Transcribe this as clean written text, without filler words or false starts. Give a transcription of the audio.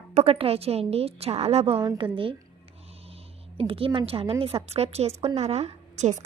తప్పక ట్రై చేయండి, చాలా బాగుంటుంది. ఇందుకే మన ఛానల్ని సబ్స్క్రైబ్ చేసుకున్నారా?